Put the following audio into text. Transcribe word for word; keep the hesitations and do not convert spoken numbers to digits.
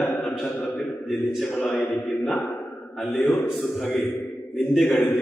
നക്ഷത്രത്തിൽ ജനിച്ചവളായിരിക്കുന്ന അല്ലയോ സുഭഗെ, നിന്റെ കഴുത്തിൽ.